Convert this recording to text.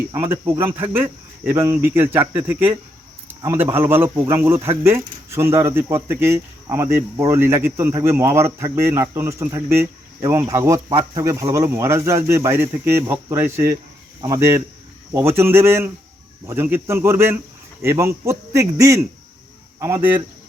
আমাদের প্রোগ্রাম থাকবে এবং বিকেল 4টে থেকে আমাদের ভালো ভালো প্রোগ্রামগুলো থাকবে। সন্ধ্যা আরতির পর থেকে আমাদের বড় লীলা কীর্তন থাকবে, মহাভারত থাকবে, নাট্য অনুষ্ঠান থাকবে এবং ভাগবত পাঠ থাকবে। ভালো ভালো মহারাজরা আসবে, বাইরে থেকে ভক্তরা এসে আমাদের প্রবচন দেবেন, ভজন কীর্তন করবেন এবং প্রত্যেক দিন আমাদের।